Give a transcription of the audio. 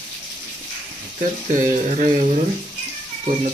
तर ते रव्यावरून पूर्ण.